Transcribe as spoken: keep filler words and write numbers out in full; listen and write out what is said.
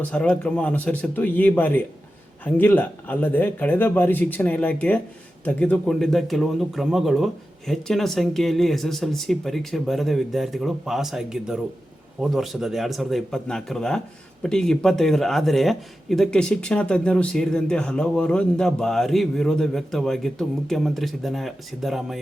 ಸರಳ ಕ್ರಮ ಅನುಸರಿಸಿತ್ತು. ಈ ಬಾರಿ ಹಾಗಿಲ್ಲ. ಅಲ್ಲದೆ ಕಳೆದ ಬಾರಿ ಶಿಕ್ಷಣ ಇಲಾಖೆ ತೆಗೆದುಕೊಂಡಿದ್ದ ಕೆಲವೊಂದು ಕ್ರಮಗಳು ಹೆಚ್ಚಿನ ಸಂಖ್ಯೆಯಲ್ಲಿ S S L C ಪರೀಕ್ಷೆ ಬರೆದ ವಿದ್ಯಾರ್ಥಿಗಳು ಪಾಸ್ ಆಗಿದ್ದರು ಹೋದ ವರ್ಷದ ಎರಡು ಸಾವಿರದ ಇಪ್ಪತ್ತ್ನಾಲ್ಕರದ. ಬಟ್ ಈಗ ಇಪ್ಪತ್ತೈದರ. ಆದರೆ ಇದಕ್ಕೆ ಶಿಕ್ಷಣ ತಜ್ಞರು ಸೇರಿದಂತೆ ಹಲವರಿಂದ ಭಾರೀ ವಿರೋಧ ವ್ಯಕ್ತವಾಗಿತ್ತು. ಮುಖ್ಯಮಂತ್ರಿ ಸಿದ್ದನ ಸಿದ್ದರಾಮಯ್ಯ.